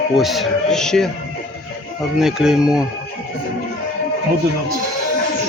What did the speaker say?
Ось ще одне клеймо. Вот этот.